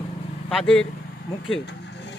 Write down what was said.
তাদের মুখে।